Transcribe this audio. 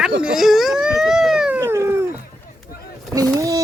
นี่